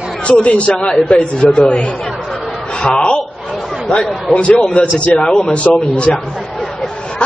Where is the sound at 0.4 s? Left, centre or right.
Left.